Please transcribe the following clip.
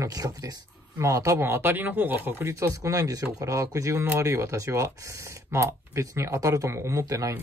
の企画です。まあ多分当たりの方が確率は少ないんでしょうから、くじ運の悪い私は、まあ別に当たるとも思ってないん。